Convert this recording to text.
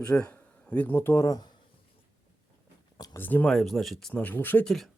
Вже від мотора. Знімаємо, значить, наш глушитель.